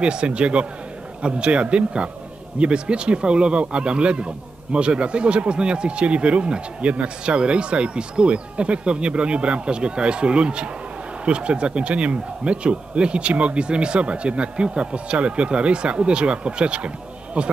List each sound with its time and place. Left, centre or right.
0.0 s speech: right